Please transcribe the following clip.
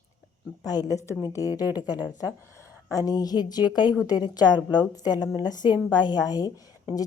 पाहिलंच तुम्ही ते रेड कलरचा. आणि हे जे काही होते ना चार ब्लाऊज, त्याला मला सेम बाही आहे, म्हणजे.